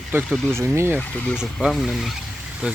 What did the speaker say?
Той, хто дуже вміє, хто дуже впевнений, той.